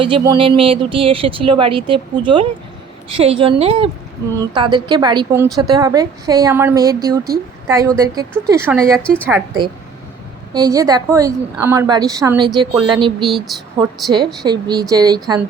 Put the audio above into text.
ওই যে বোনের মেয়ে দুটি এসেছিলো বাড়িতে পুজোয়, সেই জন্যে তাদেরকে বাড়ি পৌঁছাতে হবে, সেই আমার মেয়ের ডিউটি, তাই ওদেরকে একটু স্টেশনে যাচ্ছি ছাড়তে। এই যে দেখো, এই আমার বাড়ির সামনে যে কল্যাণী ব্রিজ হচ্ছে, সেই ব্রিজের এইখান।